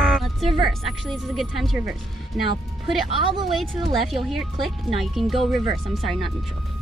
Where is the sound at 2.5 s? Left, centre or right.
Right.